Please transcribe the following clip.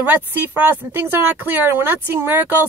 Red Sea for us, and things are not clear, and we're not seeing miracles.